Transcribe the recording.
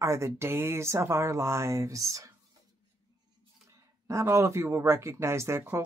are the days of our lives. Not all of you will recognize that quote.